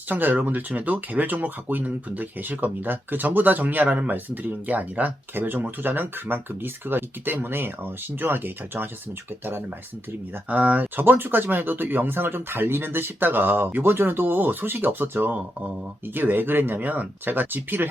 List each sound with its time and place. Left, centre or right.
0.1 s speech: right
10.5 s speech: right